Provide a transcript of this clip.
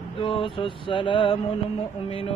القدوس السلام المؤمن.